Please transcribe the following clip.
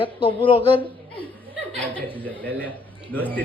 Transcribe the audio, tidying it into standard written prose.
એક તો પૂરો કર. લે લે દોસ્તી.